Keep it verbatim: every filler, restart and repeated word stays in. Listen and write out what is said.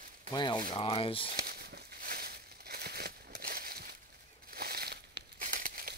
Well, guys.